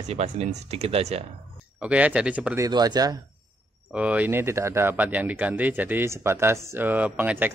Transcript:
Kasih vaselin sedikit aja. Oke ya, jadi seperti itu aja. Ini tidak ada part yang diganti, jadi sebatas pengecekan.